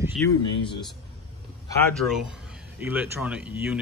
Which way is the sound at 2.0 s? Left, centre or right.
Centre.